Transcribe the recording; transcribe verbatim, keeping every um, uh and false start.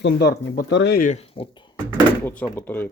Стандартні батареї. От, оця батарея.